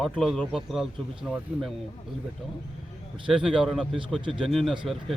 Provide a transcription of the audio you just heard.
వాటిలో ధృవపత్రాలు చూపించిన వాటిని మేము వదిలిపెట్టాము. ఇప్పుడు స్టేషన్కి ఎవరైనా తీసుకొచ్చి జెన్యూన్నెస్ వెరిఫికేషన్.